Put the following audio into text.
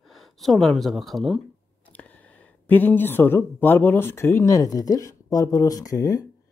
Sorularımıza bakalım. Birinci soru, Barbaros Köyü nerededir? Barbaros Köyü.